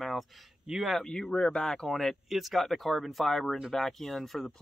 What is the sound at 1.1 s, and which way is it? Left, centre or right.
Speech, centre.